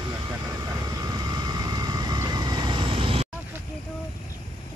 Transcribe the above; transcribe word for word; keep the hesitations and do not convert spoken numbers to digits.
Ada kereta. Begitu.